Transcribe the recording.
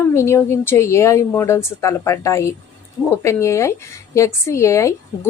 వినియోగించే AI models తలపడ్డాయి. Open AI, xAI,